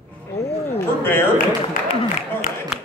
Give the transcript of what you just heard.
Her bear. All right.